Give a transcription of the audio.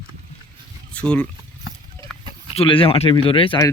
চলে যায় মাঠের ভিতরে।